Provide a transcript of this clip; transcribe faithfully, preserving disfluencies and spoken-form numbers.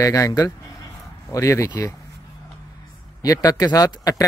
रहेगा एंगल। और ये देखिए, ये टक के साथ अट्रैक्ट।